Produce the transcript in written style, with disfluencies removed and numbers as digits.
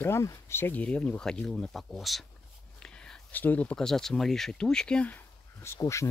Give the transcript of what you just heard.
Утрам вся деревня выходила на покос. Стоило показаться малейшей тучке, скошенные.